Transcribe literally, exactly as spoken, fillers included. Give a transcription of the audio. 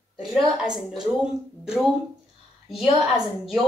R as in room, broom, Y as in yo.